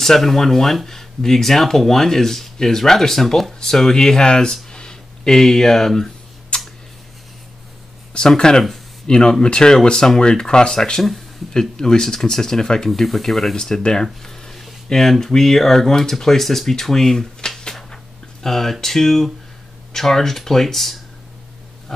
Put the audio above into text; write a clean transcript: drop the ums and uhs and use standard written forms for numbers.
711. The example one is rather simple. So he has a some kind of material with some weird cross section. At least it's consistent if I can duplicate what I just did there. And we are going to place this between two charged plates.